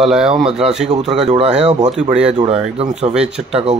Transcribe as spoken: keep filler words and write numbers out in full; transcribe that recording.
लाया हूँ। मद्रासी कबूतर का जोड़ा है और बहुत ही बढ़िया जोड़ा है, एकदम सफ़ेद चिट्टा कबूतर।